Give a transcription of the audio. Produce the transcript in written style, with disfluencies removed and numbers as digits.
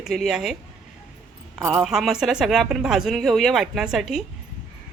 घेतलेली आहे. हा मसाला सगळा आपण भाजून घेऊया वाटणासाठी.